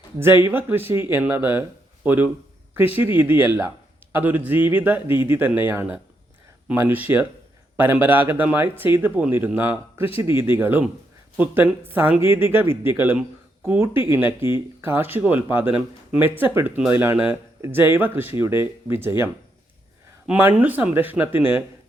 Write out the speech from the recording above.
ജൈവ കൃഷി എന്നത് ഒരു കൃഷി രീതിയല്ല, അതൊരു ജീവിത രീതി തന്നെയാണ്. മനുഷ്യർ പരമ്പരാഗതമായി ചെയ്തു പോന്നിരുന്ന കൃഷി രീതികളും പുത്തൻ സാങ്കേതിക വിദ്യകളും കൂട്ടി ഇണക്കി കാർഷികോൽപാദനം മെച്ചപ്പെടുത്തുന്നതിലാണ് ജൈവ കൃഷിയുടെ വിജയം. മണ്ണു സംരക്ഷണത്തിന്.